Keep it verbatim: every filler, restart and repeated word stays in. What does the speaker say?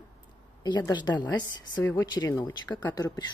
Я дождалась своего череночка, который пришел.